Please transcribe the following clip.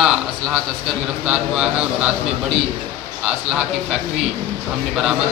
असलहा तस्कर गिरफ्तार हुआ है और साथ में बड़ी असलहा की फैक्ट्री हमने बरामद।